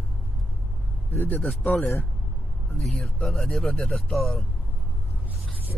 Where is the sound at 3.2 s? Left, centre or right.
Centre.